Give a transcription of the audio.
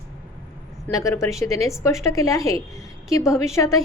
नगर परिषदेने स्पष्ट केले आहे की भविष्यातही.